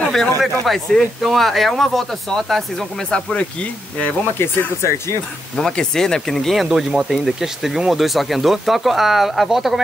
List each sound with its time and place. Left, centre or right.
0.1 s speech: centre
4.4 s speech: left
5.6 s speech: centre